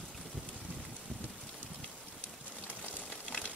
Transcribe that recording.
(no speech)